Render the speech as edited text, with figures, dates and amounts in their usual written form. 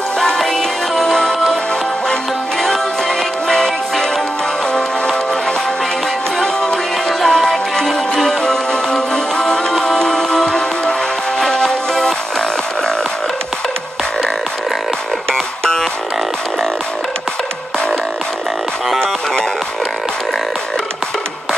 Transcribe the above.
By you, when the music makes you move, baby, do it like you do.